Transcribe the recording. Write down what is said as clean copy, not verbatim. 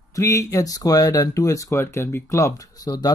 3h squared and 2h squared can be clubbed. So that